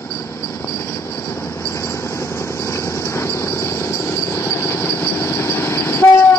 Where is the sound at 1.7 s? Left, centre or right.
Left.